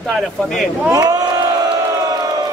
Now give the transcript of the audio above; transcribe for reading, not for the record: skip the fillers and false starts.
Batalha, família.